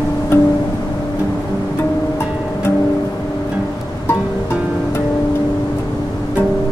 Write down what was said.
(no speech)